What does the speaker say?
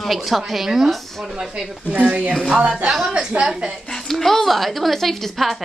Cake toppings. One of my favourite. No, yeah. Oh, that one looks perfect. All right, the one that Sophie does perfect.